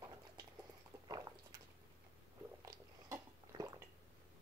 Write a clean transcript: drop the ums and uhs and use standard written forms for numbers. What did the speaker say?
(no speech)